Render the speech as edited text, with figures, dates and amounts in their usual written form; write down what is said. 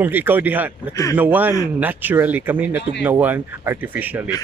Kung ikaw diha natugnawan naturally, kami natugnawan artificially.